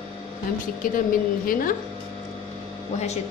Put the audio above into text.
همسك كده من هنا وهشد.